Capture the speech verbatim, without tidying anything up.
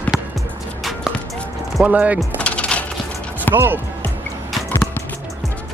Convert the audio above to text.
One leg. Let's go.